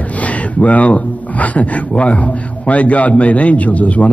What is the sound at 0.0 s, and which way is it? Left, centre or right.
Speech, left.